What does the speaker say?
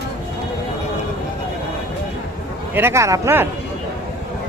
এটা কার আপনার?